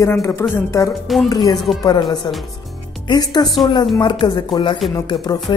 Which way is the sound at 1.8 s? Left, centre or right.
Left.